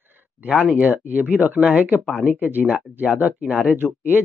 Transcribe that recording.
ध्यान ये भी रखना है कि पानी के ज़्यादा किनारे जो एज।